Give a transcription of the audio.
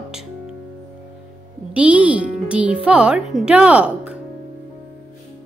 D, D for dog.